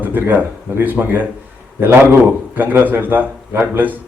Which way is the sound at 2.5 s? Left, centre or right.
Right.